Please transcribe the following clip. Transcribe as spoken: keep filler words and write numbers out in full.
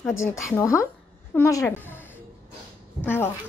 غادي نطحنوها ونرجع. Alors.